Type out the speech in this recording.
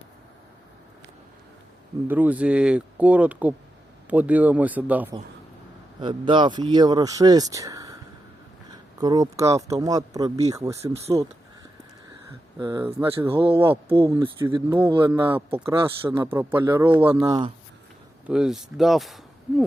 Друзі, коротко подивимося дафа. DAF Євро 6, коробка автомат, пробіг 800. Значить, голова повністю відновлена, покрашена, прополірована. Тобто DAF, ну,